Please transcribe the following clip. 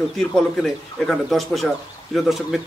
তিরপলও কেনে এখানে 10 পয়সা। প্রিয় দর্শক।